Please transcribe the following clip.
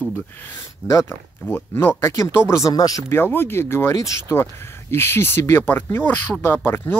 Да, там, вот. Но каким-то образом наша биология говорит, что ищи себе партнершу, да, партнера.